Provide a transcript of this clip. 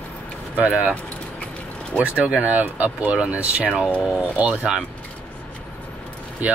But we're still gonna upload on this channel all the time. Yeah.